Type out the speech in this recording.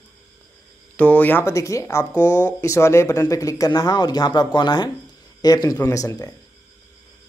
तो यहाँ पर देखिए आपको इस वाले बटन पर क्लिक करना है और यहाँ पर आपको आना है ऐप इन्फॉर्मेशन पे।